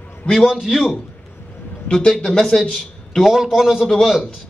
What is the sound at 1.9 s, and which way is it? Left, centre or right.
Speech, centre.